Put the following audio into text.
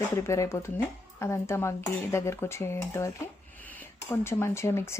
Prepare అయిపోతుంది. అదంతా మగ్గి దగ్గరకు వచ్చేంతవరకు కొంచెం మంచిగా మిక్స్.